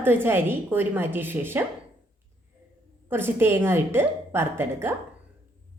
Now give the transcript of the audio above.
വെച്ച അരി കോരി മാറ്റിയ ശേഷം കുറച്ച് തേങ്ങ ഇട്ട് വറുത്തെടുക്കാം.